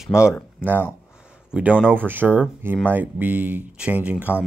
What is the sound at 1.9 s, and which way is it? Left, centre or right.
Speech, right.